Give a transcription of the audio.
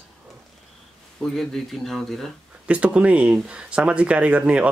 पुग्यो 2-3 ठाउँतिर। त्यस्तो कुनै सामाजिक कार्य गर्ने।